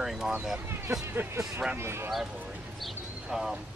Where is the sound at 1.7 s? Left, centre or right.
Right.